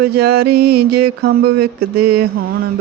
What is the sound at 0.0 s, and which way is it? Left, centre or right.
Speech, right.